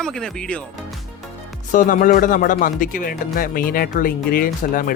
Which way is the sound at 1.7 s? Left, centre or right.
Left.